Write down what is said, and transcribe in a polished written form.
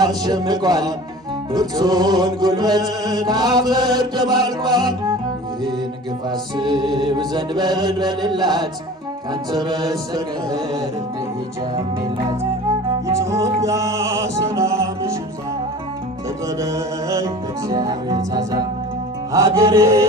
አሸምቋል፣ ብርቱን ጉልበት ከአፈር ደባልቋል። ይህን ግፍ አስብ ዘንበል በልላት፣ ካንተ በስተቀር መሄጃም የላት። ኢትዮጵያ ሰላምሽ ይብዛ፣ ተጠለይ በእግዚአብሔር ታዛ ሀገሬ።